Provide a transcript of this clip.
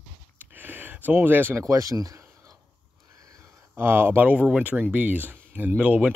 Someone was asking a question about overwintering bees in the middle of winter.